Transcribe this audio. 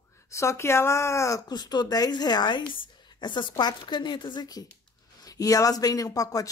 Só que ela custou R$ 10 essas quatro canetas aqui. E elas vendem um pacote.